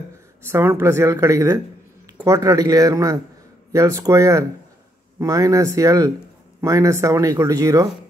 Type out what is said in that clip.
7 plus L கிடைக்குது. குவாட்ராட்டிக்கில் எழுதணும்னா L square minus L minus 7 equal to 0.